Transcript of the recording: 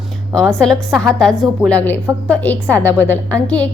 सलग 6 तास झोपू लागले. फक्त एक साधा बदल. आणखी एक.